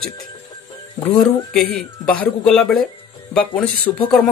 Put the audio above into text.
ଉଚିତ। ଗୃହରୁ କେହି ବାହାରକୁ ଗଲାବେଳେ ବା କୌଣସି ଶୁଭ କର୍ମ।